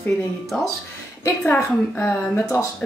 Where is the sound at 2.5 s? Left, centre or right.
Left.